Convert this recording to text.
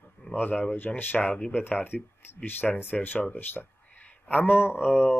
آذربایجان شرقی به ترتیب بیشترین search ها رو داشتن. اما.